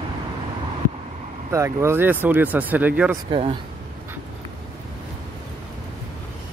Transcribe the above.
Так, вот здесь улица Селигерская.